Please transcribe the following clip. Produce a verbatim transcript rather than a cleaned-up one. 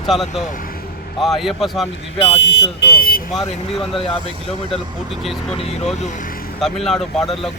చాలతో ఆ అయ్యప్ప స్వామి దివ్య ఆశీస్సులతో సుమారు ఎనిమిది వందల యాభై కిలోమీటర్లు పూర్తి చేసుకొని ఈరోజు తమిళనాడు బార్డర్లో.